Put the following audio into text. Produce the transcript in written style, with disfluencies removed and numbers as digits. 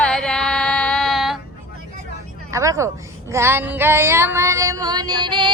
আবার খো গান গায় আমার মনে রে।